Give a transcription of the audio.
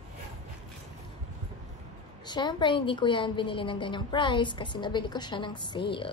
Siyempre, hindi ko yan binili ng ganyang price kasi nabili ko siya ng sale.